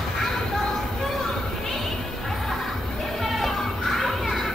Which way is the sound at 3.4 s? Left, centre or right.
Centre.